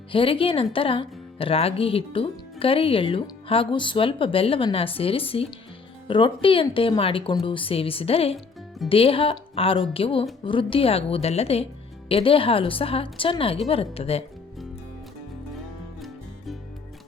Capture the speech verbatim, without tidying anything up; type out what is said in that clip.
ಹೆರಿಗೆ ನಂತರ ರಾಗಿ ಹಿಟ್ಟು, ಕರಿ ಎಳ್ಳು ಹಾಗೂ ಸ್ವಲ್ಪ ಬೆಲ್ಲವನ್ನು ಸೇರಿಸಿ ರೊಟ್ಟಿಯಂತೆ ಮಾಡಿಕೊಂಡು ಸೇವಿಸಿದರೆ ದೇಹ ಆರೋಗ್ಯವು ವೃದ್ಧಿಯಾಗುವುದಲ್ಲದೆ ಎದೆ ಹಾಲು ಸಹ ಚೆನ್ನಾಗಿ ಬರುತ್ತದೆ.